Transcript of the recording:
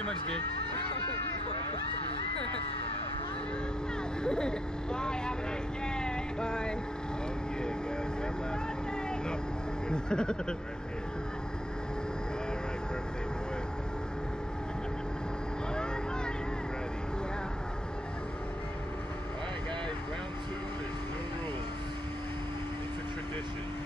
Much dick. Bye, have a nice day. Bye. Oh yeah, guys, that last one was nothing compared to this one right here. All right, birthday boy. Are you ready? Yeah. All right, guys, round two, there's no rules. It's a tradition.